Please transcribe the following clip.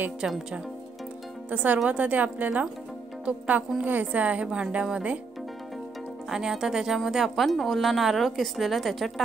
1 चमचा. तर सर्वात आधी आपल्याला तूप टाकून घ्यायचं आहे भांड्यामध्ये आणि आता त्याच्यामध्ये आपण ओला नारळ किसलेला त्याच्यात.